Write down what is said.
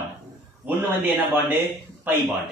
ஒன்னு வந்து என்ன bond? Pi bond.